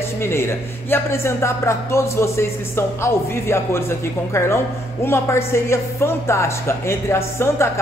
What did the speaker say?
Mineira e apresentar para todos vocês que estão ao vivo e a cores aqui com o Carlão uma parceria fantástica entre a Santa